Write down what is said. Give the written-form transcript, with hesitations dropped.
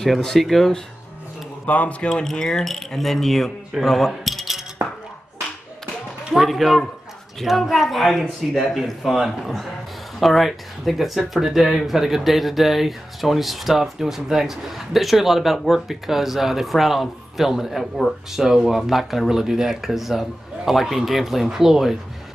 See how the seat goes? Bombs go in here, and then you. Yeah. Way to go, Jim. I can see that being fun. All right, I think that's it for today. We've had a good day today, showing you some stuff, doing some things. I didn't show you a lot about work because they frown on filming at work, so I'm not going to really do that because I like being gainfully employed.